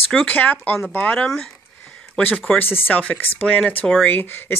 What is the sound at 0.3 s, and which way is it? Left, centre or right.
Speech, left.